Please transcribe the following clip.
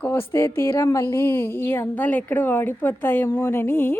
కోస్తే తీరా మళ్ళీ ఈ అందాలు ఎక్కడ వాడిపోతాయేమోనని.